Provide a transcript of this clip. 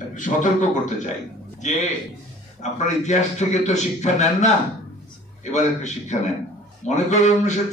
সতর্ক করতে চাই যে আপনারা ইতিহাস থেকে তো শিক্ষা নেন না, এবার একটু শিক্ষা নেন। মনে করেন 1900।